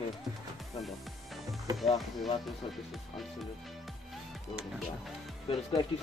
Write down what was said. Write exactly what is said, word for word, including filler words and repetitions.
Dann doch. Ja, wir warten jetzt halt, bis es anzündet. So, ja. Ich werde jetzt gleich die